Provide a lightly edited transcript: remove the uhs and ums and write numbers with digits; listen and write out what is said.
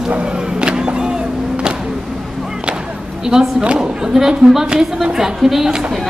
이것으로 오늘의 두 번째 수문장 그네이스테나.